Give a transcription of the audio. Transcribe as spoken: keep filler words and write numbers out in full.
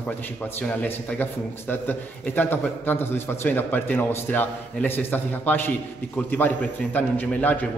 Partecipazione all'Hessentag a Pfungstadt e tanta, tanta soddisfazione da parte nostra nell'essere stati capaci di coltivare per trent'anni un gemellaggio.